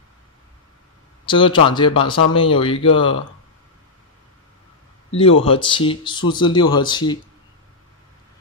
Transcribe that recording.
这个转接板上面有一个6和7，数字6和7。